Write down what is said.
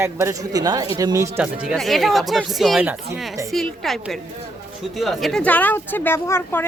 একবারে সুতি না, এটা মিক্সড আছে, ঠিক আছে? এই এটা হচ্ছে কাপড়টা সুতি হয় না, সিল্ক টাইপের। সুতিও আছে। এটা যারা হচ্ছে ব্যবহার করে।